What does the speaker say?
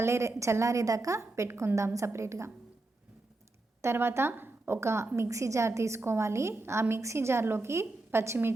చల్లారేదాకా పెట్టుకుందాం సపరేట్గా. తర్వాత ఒక మిక్సీ జార్ తీసుకోవాలి. ఆ మిక్సీ జార్లోకి పచ్చిమిర్చి.